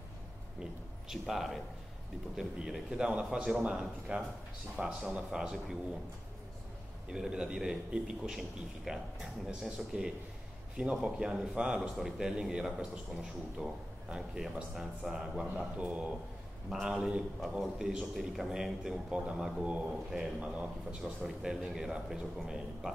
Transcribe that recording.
Mi ci pare di poter dire che da una fase romantica si passa a una fase più, mi verrebbe da dire, epico-scientifica, nel senso che fino a pochi anni fa lo storytelling era questo sconosciuto, anche abbastanza guardato male, a volte esotericamente, un po' da mago Otelma, no? Chi faceva storytelling era preso come il